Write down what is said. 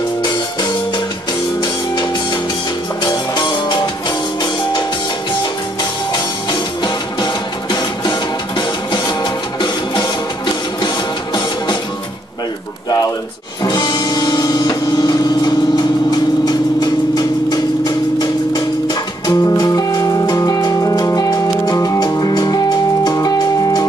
Maybe dial in some.